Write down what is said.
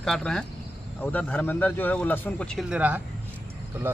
काट रहे हैं और उधर धर्मेंद्र जो है वो लहसुन को छील दे रहा है। तो।